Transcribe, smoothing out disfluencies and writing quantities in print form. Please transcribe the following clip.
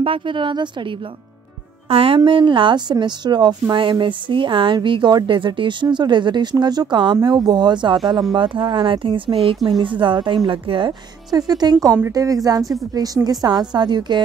Back with another study vlog. I am in last semester of my MSc and we got dissertation. So dissertation का जो काम है वो बहुत ज़्यादा लंबा था and I think इसमें एक महीने से ज़्यादा टाइम लग गया है। So if you think competitive exams की प्रिपरेशन के साथ साथ you can